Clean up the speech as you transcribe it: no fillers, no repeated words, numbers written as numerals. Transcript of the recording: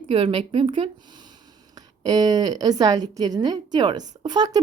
Görmek mümkün. Özelliklerini diyoruz. Ufak.